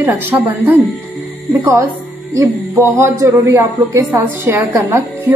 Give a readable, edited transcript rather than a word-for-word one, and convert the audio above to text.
Rakshabandhan, because ये बहुत जरूरी आप लोग के साथ शेयर करना।